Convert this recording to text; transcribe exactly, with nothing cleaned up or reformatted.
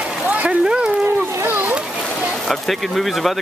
Hello. I'm taking movies of other.